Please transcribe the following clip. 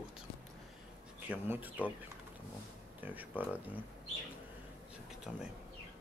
Isso aqui é muito top, tá bom? Tem os paradinhos. Isso aqui também.